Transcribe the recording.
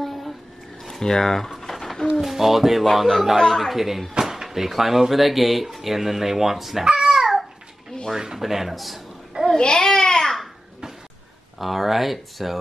Yeah. All day long, I'm not even kidding. They climb over that gate and then they want snacks. Or bananas. Yeah!